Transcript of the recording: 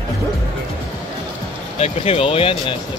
Ja, ik begin wel, jij niet eigenlijk.